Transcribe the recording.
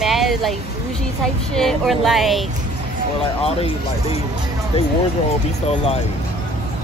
Mad, like bougie type shit, or like all they wardrobe be so like.